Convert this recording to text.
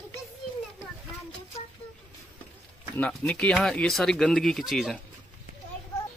ना निक्की, यहाँ ये सारी गंदगी की चीज़ है।